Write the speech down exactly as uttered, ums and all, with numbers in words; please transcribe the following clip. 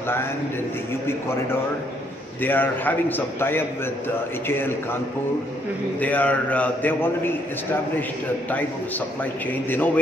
Land in the U P corridor. They are having some tie-up with uh, H A L Kanpur. Mm-hmm. They are uh, they have already established a type of a supply chain. They know where.